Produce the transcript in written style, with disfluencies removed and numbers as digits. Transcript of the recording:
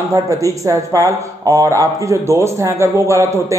भट्ट, प्रतीक सहजपाल और आपके जो दोस्त हैं अगर वो गलत होते।